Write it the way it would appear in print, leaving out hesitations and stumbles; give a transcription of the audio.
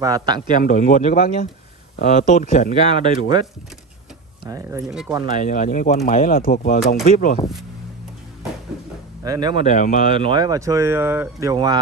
Và tặng kèm đổi nguồn cho các bác nhé. Tôn khiển ga là đầy đủ hết. Đấy, rồi những cái con này là những cái con máy là thuộc vào dòng VIP rồi. Đấy, nếu mà để mà nói và chơi điều hòa.